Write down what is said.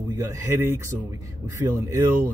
We got headaches, or we feeling ill.